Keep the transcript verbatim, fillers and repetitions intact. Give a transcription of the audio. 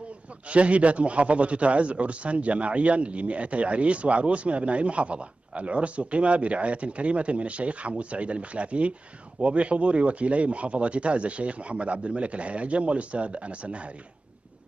شهدت محافظة تعز عرسا جماعيا لمئتي عريس وعروس من أبناء المحافظة. العرس أقيم برعاية كريمة من الشيخ حمود سعيد المخلافي وبحضور وكيلي محافظة تعز الشيخ محمد عبد الملك الهياجم والأستاذ أنس النهاري.